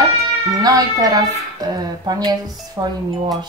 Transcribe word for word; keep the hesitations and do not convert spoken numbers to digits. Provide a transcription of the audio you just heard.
No i teraz Pan Jezus w swojej miłości.